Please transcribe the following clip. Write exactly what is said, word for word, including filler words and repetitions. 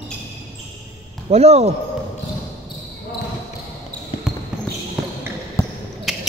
Walo.